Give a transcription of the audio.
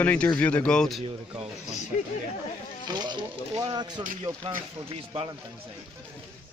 Gonna interview the goat. Interview the coach one second. Yeah. So, what are actually your plans for this Valentine's Day?